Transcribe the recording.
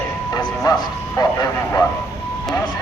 Is must for everyone. Please.